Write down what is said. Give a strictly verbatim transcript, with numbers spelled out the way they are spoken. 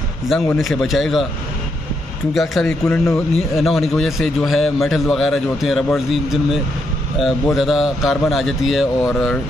जंग होने से बचाएगा, क्योंकि अक्सर ये कूलेंट न होने की वजह से जो है मेटल वगैरह जो होते हैं, रबड़, जिनमें बहुत ज़्यादा कार्बन आ जाती है और।